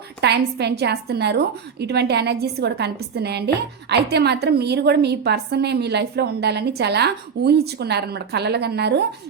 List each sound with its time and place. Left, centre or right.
0.2 s a woman's voice: right